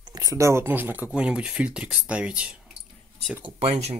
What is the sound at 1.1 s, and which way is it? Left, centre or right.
Speech, centre.